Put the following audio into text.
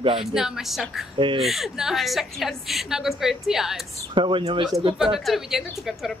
Bwa mbere. Ni amashyaka. Ni amashyaka, ntabwo twari tuyazi. Twabonye amashyaka. Twumvaga turi bugende tugatora.